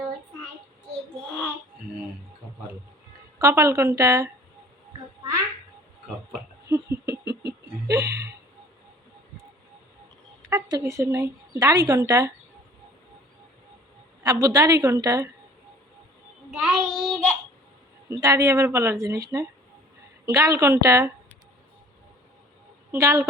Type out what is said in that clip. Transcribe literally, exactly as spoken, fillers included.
হুম, কপাল। কপাল কোনটা? কপাল। আর তো কিছু নাই। দাড়ি কোনটা আব্বু? দাড়ি কোনটা? দাড়ি আবার বলার জিনিস না। গাল কোনটা? গাল।